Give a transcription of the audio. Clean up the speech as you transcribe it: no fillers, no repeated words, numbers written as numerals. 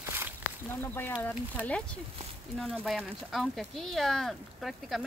No nos vaya a dar mucha leche y no nos vaya a manchar. Aunque aquí ya prácticamente.